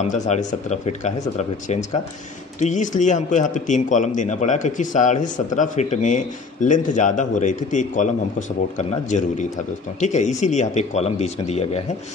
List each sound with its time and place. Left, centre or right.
0.0 s speech: left